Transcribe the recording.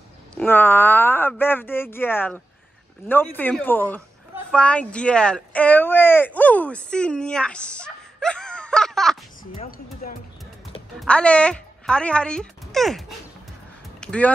Nah, birthday girl. No pimple. Fine girl. Ewe. Ooh, see nyash. Allez, hurry, hurry. Eh.